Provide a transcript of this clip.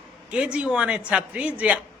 KG ওয়ানের ছাত্রী যে।